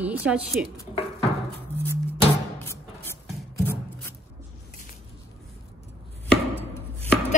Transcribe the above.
小曲。